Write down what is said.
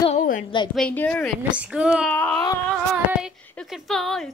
Going like reindeer in the sky. You can fall.